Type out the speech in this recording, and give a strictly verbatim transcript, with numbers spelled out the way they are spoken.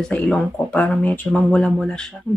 Sa ilong ko, parang medyo mamula-mula siya.